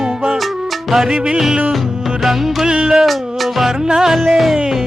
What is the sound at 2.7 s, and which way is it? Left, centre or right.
Music, centre.